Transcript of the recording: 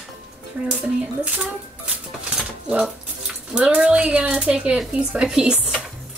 Try opening it this way. Well, literally gonna take it piece by piece.